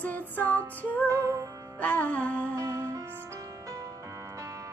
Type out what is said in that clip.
It's all too fast.